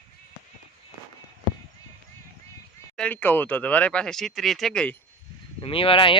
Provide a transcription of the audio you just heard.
તડકો હતો તો વરે પાસે સીતરી થઈ ગઈ. મેં વાળા.